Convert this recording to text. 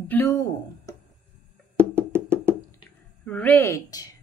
Blue, red.